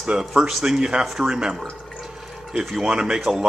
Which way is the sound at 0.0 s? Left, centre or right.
Centre.